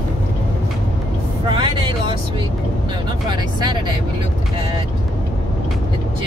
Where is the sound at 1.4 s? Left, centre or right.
Right.